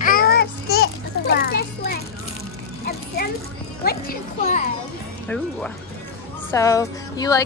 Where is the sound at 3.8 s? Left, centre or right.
Left.